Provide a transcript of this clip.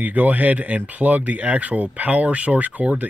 You go ahead and plug the actual power source cord that